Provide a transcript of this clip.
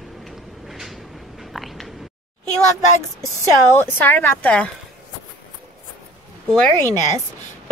Bye. Hey, love bugs. So sorry about the blurriness.